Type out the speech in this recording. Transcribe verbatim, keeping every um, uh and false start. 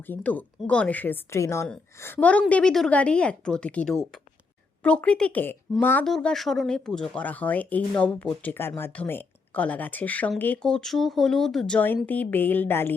কিন্তু গণেশের স্ত্রী নন, বরং দেবী দুর্গারই এক প্রতীকী রূপ। প্রকৃতিকে মা দুর্গা স্মরণে পুজো করা হয় এই নবপত্রিকার মাধ্যমে। কলা গাছের সঙ্গে কচু, হলুদ, জয়ন্তী, বেল, ডালি।